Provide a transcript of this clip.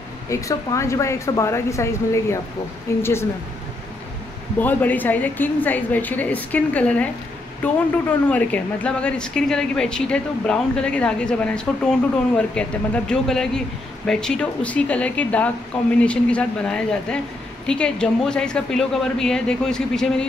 105 by 112 की size मिलेगी आपको इंचेस में, बहुत बड़ी साइज़ है। King size bedsheet है, स्किन कलर है, tone to tone work है। मतलब अगर स्किन कलर की बेडशीट है तो ब्राउन कलर के धागे से बना है, इसको tone to tone work कहते हैं। मतलब जो कलर की बेडशीट हो उसी कलर के डार्क कॉम्बिनेशन के साथ बनाया जाता है, ठीक है। जंबो साइज़ का पिलो कवर भी है। देखो इसके पीछे मेरी।